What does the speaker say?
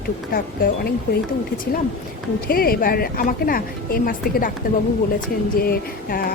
টুকটাক অনেক ভোরেই তো উঠেছিলাম, উঠে এবার আমাকে না এই মাস থেকে ডাক্তারবাবু বলেছেন যে